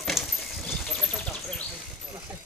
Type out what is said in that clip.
¿Por qué solta freno?